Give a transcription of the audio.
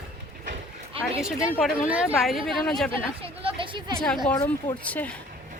আর কিছুদিন পরে মনে হয় বাইরে বেরোনো যাবে না, যা গরম পড়ছে।